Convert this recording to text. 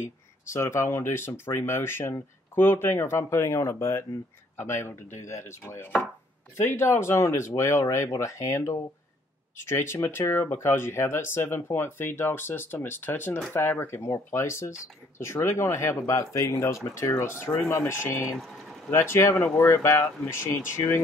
So if I want to do some free motion quilting or if I'm putting on a button, I'm able to do that as well. The Feedogs on it as well are able to handle stretchy material because you have that 7-point feed dog system. It's touching the fabric in more places. So it's really going to help about feeding those materials through my machine without you having to worry about the machine chewing.